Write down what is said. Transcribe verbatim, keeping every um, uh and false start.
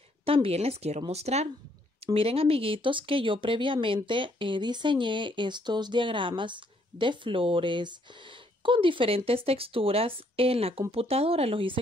También les quiero mostrar. Miren, amiguitos, que yo previamente eh, diseñé estos diagramas de flores con diferentes texturas en la computadora. Los hice.